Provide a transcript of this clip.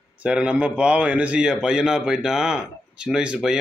சரி, நம்ம பாவம் என்ன செய்ய, பையனாக போயிட்டான், சின்ன வயசு பையன்.